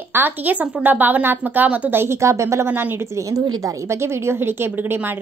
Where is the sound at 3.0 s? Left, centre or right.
Right.